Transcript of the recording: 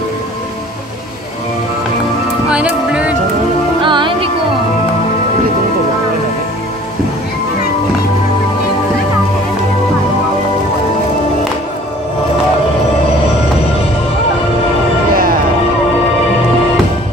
Ay, nag-blurred. Ah, hindi ko.